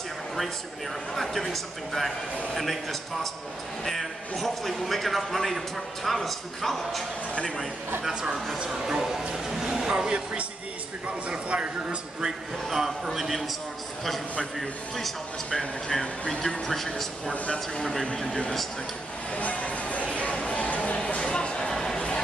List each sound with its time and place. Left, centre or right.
1.1 s a man's voice: centre
8.1 s speech: right
11.2 s speech: right
12.6 s a man's voice: centre
14.6 s a man's voice: centre
18.2 s speech: left
19.3 s speech: left
21.0 s a sound: left